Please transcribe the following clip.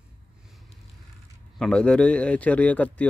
കണ്ടോ, ഇതൊരു ചെറിയ കത്തിയോ.